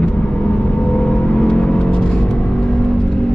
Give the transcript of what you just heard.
(no speech)